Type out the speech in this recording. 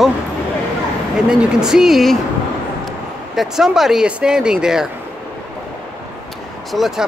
And then you can see that somebody is standing there. So let's have